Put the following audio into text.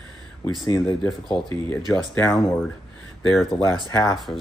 We've seen the difficulty adjust downward there at the last half.